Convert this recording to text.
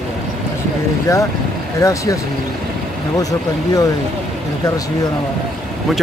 Así que ya, gracias y me voy sorprendido de lo que ha recibido Navarro.